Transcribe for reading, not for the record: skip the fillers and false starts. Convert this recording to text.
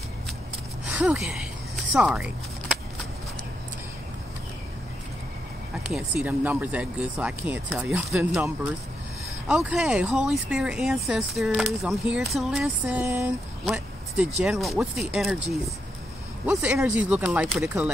Okay, sorry. I can't see them numbers that good, so I can't tell y'all the numbers. Okay, Holy Spirit ancestors, I'm here to listen. What's the general, what's the energies? What's the energies looking like for the collective?